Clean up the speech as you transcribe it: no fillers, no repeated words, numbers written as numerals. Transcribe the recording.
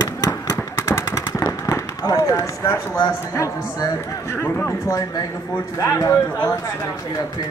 Alright guys, that's the last thing I just said. We're going to be playing Mega Fortress right after lunch, so make sure you have.